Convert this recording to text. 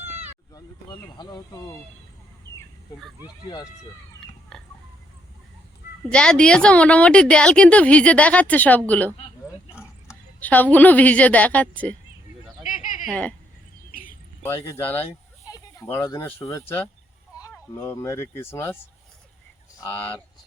জল দিতে পারলে ভালো হতো, কিন্তু বৃষ্টি আসছে। যা দিয়েছো মোটামুটি দেয়াল কিন্তু ভিজে দেখাচ্ছে, সবগুলো সবগুলো ভিজে দেখাচ্ছে। হ্যাঁ, সবাইকে জানাই বড়দিনের শুভেচ্ছা, মেরি ক্রিসমাস। আর।